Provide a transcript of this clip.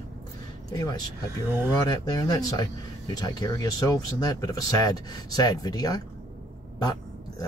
Anyways, hope you're all right out there and that. So do take care of yourselves and that. Bit of a sad, sad video, but